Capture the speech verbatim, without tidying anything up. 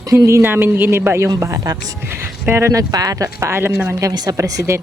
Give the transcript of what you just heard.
Hindi namin giniba yung barracks. Pero nagpaalam naman kami sa presidente.